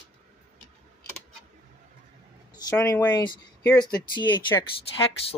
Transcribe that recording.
So anyways, here's the THX Text.